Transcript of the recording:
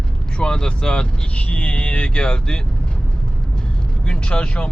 Şu anda saat 2'ye geldi. Bugün çarşamba.